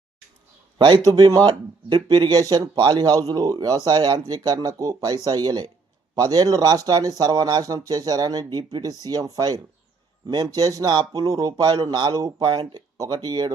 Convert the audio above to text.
రైతు బీమా, drip irrigation, పాలీహౌజులు, వ్యవసాయ యాంత్రీకరణకు పైసా ఇయ్యలే. 10 ఏళ్లు రాష్ట్రాన్ని సర్వనాశనం చేశారని deputy CM fire. మేం చేసిన అప్పులు రూపాయలు 4.17.